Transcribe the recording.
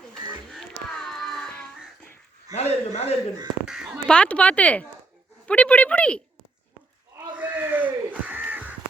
மேலே இருக்கு, மேலே இருக்கு. பார்த்து பார்த்து, புடி புடி புடி.